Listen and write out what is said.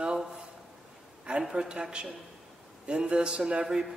Health and protection in this and every